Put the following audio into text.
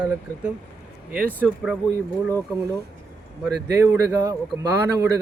క్రితం యేసు ప్రభు ఈ భూలోకములో మరి దేవుడిగా, ఒక మానవుడిగా.